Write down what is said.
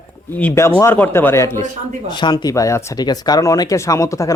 ব্যবহার করতে পারে, অ্যাটলিস্ট শান্তি পায়। শান্তি পায়। আচ্ছা ঠিক আছে, কারণ অনেকের সামর্থ্য থাকে।